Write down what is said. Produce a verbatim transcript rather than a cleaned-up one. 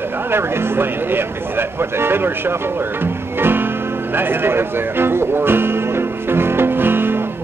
I never get to play in F. That, what's that, Fiddler Shuffle or is that in F? Plays that Fort Worth or whatever.